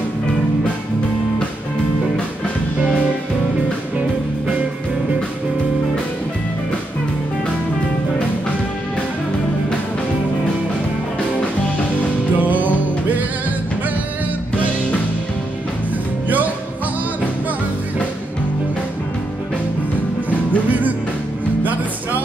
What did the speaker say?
The minute that it starts.